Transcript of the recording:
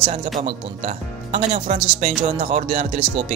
Saan ka pa magpunta. Ang kanyang front suspension naka-ordinary telescopic.